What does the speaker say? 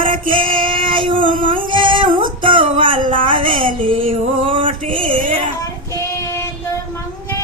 હરખે ઉમંગે હું તો વાલા વેલી ઉઠી. હરખે મંગે.